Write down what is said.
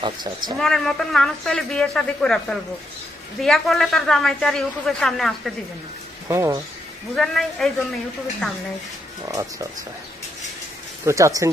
আচ্ছা আচ্ছা। মনের মতন মানুষ পেলে বিয়ে শাদী করে ফেলবো। বিয়া করলে তার জামাই তার ইউটিউবের সামনে আসতে দিবে না। হ্যাঁ। বুঝেন নাই? এই জন্য ইউটিউবের সামনে। আচ্ছা আচ্ছা, তো চাচ্ছেন।